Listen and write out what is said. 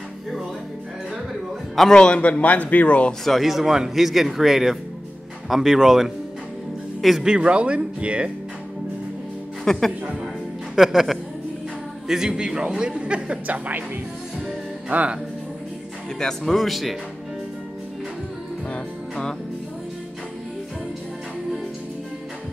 You're rolling. Is everybody rolling? I'm rolling, but mine's B-roll, so he's the one. He's getting creative. I'm B-rolling. Is B-rolling? Yeah. Is you B-rolling? I might be. Huh. Get that smooth shit.